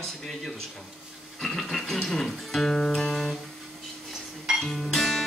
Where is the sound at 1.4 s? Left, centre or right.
Centre.